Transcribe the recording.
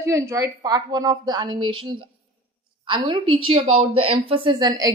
If you enjoyed part 1 of the animations, I'm going to teach you about the emphasis and